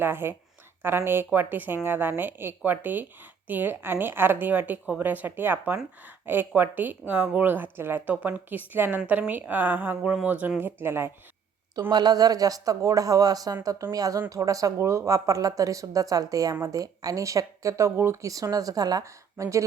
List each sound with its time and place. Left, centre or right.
0.0 s a woman's voice: right
11.9 s speech: right